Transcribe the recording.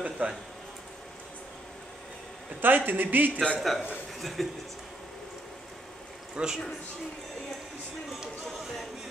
Питання. Питайте, не бійтеся. Так. Прошу. Як письменники.